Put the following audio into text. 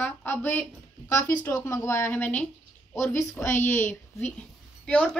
अब काफ़ी स्टॉक मंगवाया है मैंने और ये प्योर।